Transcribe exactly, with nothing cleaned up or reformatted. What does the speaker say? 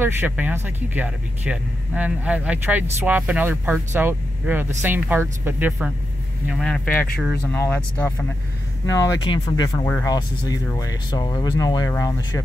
Shipping. I was like, you gotta be kidding. And I, I tried swapping other parts out, uh, the same parts but different, you know, manufacturers and all that stuff. And no, they came from different warehouses either way, so there was no way around the shipping.